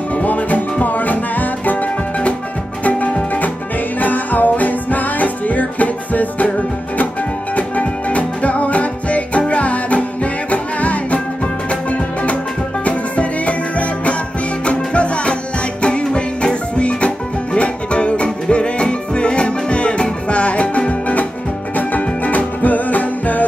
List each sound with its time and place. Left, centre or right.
0.1 s music: left
7.5 s music: left
12.8 s music: left